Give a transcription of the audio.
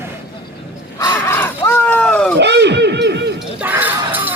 ఏయ్!